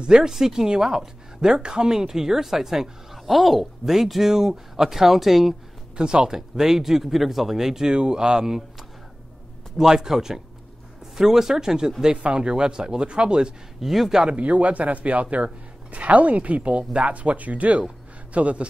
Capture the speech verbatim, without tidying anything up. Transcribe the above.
They're seeking you out. They're coming to your site saying, oh, they do accounting consulting. They do computer consulting. They do um, life coaching. Through a search engine, they found your website. Well, the trouble is you've got to be, your website has to be out there telling people that's what you do so that the